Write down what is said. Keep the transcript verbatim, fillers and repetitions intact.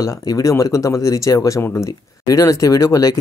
ఈ వీడియో మరికొంతమందికి రీచ్ అయ్యే అవకాశం ఉంటుంది. వీడియో నచ్చితే వీడియోకు లైక్.